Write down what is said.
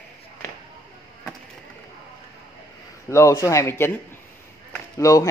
Lô số 29. Lô.